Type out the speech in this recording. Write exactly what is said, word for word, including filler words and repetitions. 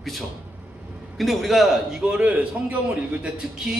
그쵸? 근데 우리가 이거를 성경을 읽을 때 특히